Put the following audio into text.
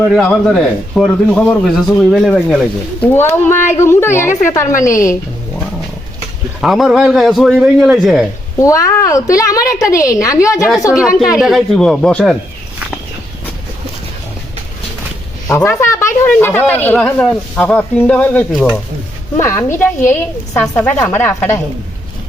আমার ধরে পরের দিন খবর কইছে চুই বেলে ভেঙে লাইছে। ওয়াও মাই গো, মুডো হইয়া গেছে তার মানে। আমার ভাইল গায়ে চুই ভেঙে লাইছে। ওয়াও, তুইলে আমার একটা দেন, আমিও যাতে চকি ভাঙতে পারি। তিনটা খাই দিব, বসেন। চাচা বাইরে হরেন না তাড়াতাড়ি। রাখেন রাখেন, আফা তিনটা ফাইল খাই দিব। মা আমি দা হে চাচা বেটা আমার আফাডা হে।